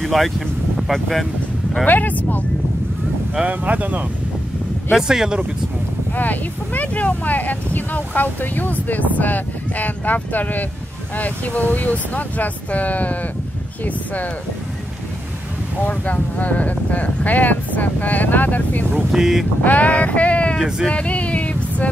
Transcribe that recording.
Like him, but then Very small. I don't know. Let's say a little bit small. If medium and he know how to use this, and after he will use not just his organ and hands and another thing. Руки, hands, язык. Lips.